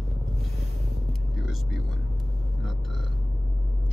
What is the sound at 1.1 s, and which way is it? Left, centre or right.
Vehicle, centre.